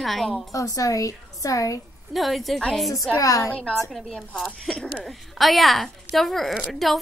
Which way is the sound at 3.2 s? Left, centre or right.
Left.